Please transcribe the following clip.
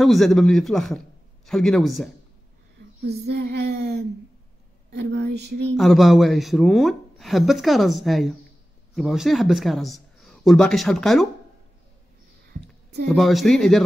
وزع دابا في الآخر شحال لقينا وزع؟ وزع 24. 24 حبة كرز، ها هي 24 حبة كرز، والباقي شحال بقى له؟ 24. إذا.